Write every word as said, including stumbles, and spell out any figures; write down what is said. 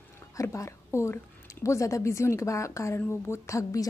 हर बार। और बहुत ज़्यादा बिजी होने के कारण वो बहुत थक भी।